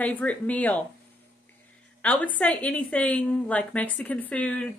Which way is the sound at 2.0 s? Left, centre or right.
Centre.